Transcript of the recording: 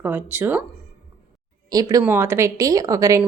ఇప్పుడు మూత పెట్టి ఒక 2